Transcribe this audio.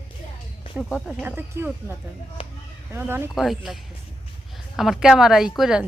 তুই কত এত কিউট না তুমি, তোমার অনেক কিউট লাগতেছে। আমার ক্যামেরা ই করে।